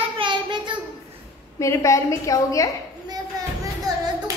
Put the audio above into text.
मेरे पैर में क्या हो गया है? मेरे पैर में दर्द।